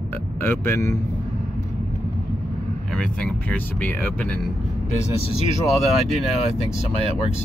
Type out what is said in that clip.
Open. Everything appears to be open and business as usual, although I do know, I think somebody that works